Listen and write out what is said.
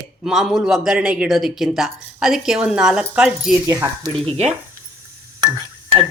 ಮಾಮೂಲು ಒಗ್ಗರಣೆಗೆ ಇಡೋದಕ್ಕಿಂತ. ಅದಕ್ಕೆ ಒಂದು 4 ಕಾಳು ಜೀರಿಗೆ ಹಾಕಿಬಿಡಿ ಹೀಗೆ.